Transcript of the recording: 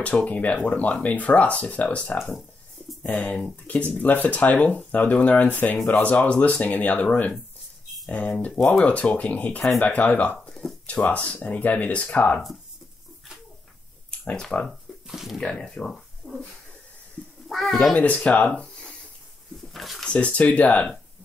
Talking about what it might mean for us if that was to happen. And the kids left the table, they were doing their own thing, but as I was listening in the other room, and while we were talking, he came back over to us and he gave me this card. Thanks, bud. You can go now if you want. He gave me this card. It says, "To Dad.